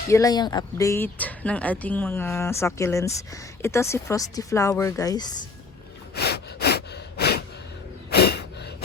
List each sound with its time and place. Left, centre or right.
0.1 s speech: centre
6.1 s gasp: left